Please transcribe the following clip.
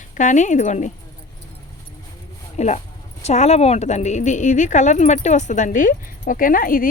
కానీ ఇదిగోండి ఇలా చాలా బాగుంటుందండి. ఇది కలర్ని బట్టి వస్తుందండి. ఓకేనా? ఇది.